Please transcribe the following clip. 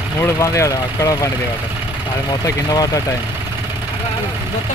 మూడు బండి కదా, అక్కడ బండి కదా, అది మొత్తం కింద పడ్డట్టు అయింది. మొత్తం.